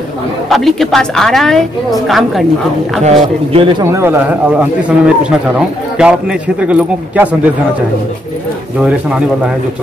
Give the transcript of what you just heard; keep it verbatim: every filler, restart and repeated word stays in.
Public के पास आ रहा है काम करने के लिए। अच्छा, जो इलेक्शन होने वाला है, और अंतिम समय में पूछना चाह रहा हूँ, क्या आप अपने क्षेत्र के लोगों को क्या संदेश देना चाहेंगे जो इलेक्शन आने वाला है, जो?